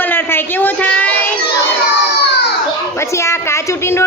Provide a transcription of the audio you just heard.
Colour થાય. કેવો થાય? પછી આ કાચું ટીંડોળું.